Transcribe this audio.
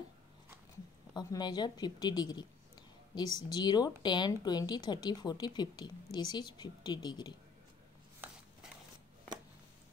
Of measure 50 degree. This 0, 10, 20, 30, 40, 50. This is 50 degree.